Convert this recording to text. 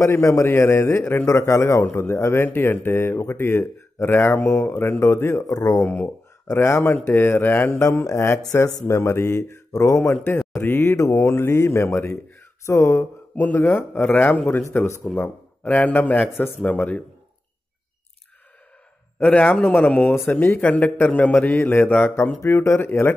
Memory అనేది రెండు రకాలుగా ఉంటుంది. అవేంటి అంటే ఒకటి ర్యామ్, రెండోది రోమ్. ర్యామ్ అంటే random access memory, Rome అంటే read only memory. So ముందుగా ర్యామ్ గురించి తెలుసుకుందాం. Random access memory. ర్యామ్ను మనము semi conductor memory లేదా కంప్యూటర్